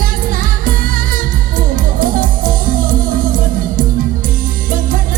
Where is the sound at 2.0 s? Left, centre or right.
Right.